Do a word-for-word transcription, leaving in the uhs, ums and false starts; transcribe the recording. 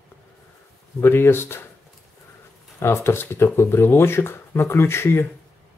Брест. Авторский такой брелочек на ключи.